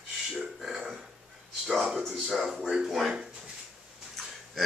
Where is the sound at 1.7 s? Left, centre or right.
Centre.